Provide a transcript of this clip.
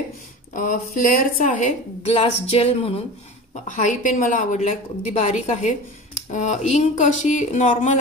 फ्लेअरचा आहे glass jail म्हणून, हाही पेन मला आवडला, अगदी बारीक आहे. इंक अशी नॉर्मल.